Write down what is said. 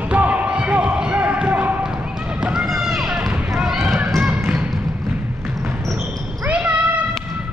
Go, go, go, go!